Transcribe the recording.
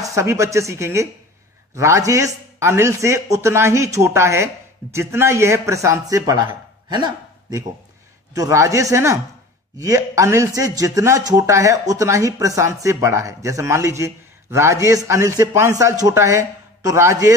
सभी बच्चे सीखेंगे। राजेश अनिल से उतना ही छोटा है जितना यह प्रशांत से बड़ा है, है ना। देखो जो राजेश है ना, ये अनिल से जितना छोटा है उतना ही प्रशांत से बड़ा है। जैसे मान लीजिए राजेश अनिल से 5 साल छोटा है तो राजेश।